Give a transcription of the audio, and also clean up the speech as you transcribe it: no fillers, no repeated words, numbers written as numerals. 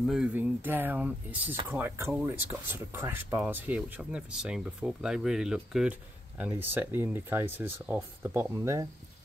Moving down, this is quite cool. It's got sort of crash bars here, which I've never seen before, but they really look good. And he set the indicators off the bottom there.